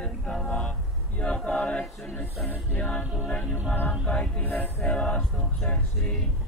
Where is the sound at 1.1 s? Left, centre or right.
Left.